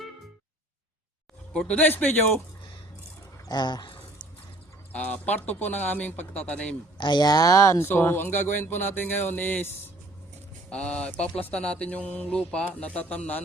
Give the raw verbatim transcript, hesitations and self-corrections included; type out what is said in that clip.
For today's video, Ah, ah, part two po ng aming pagtatanim. Ayan. So, ang gagawin po natin ngayon is uh, ipaplasta natin yung lupa na tatamnan.